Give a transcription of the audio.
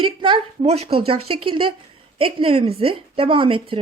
Delikler boş kalacak şekilde eklememizi devam ettirelim.